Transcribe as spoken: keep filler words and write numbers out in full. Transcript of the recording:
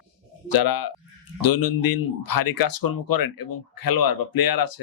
যারা দৈনন্দিন ভারী কাজকর্ম করেন এবং খেলোয়াড় বা প্লেয়ার আছে।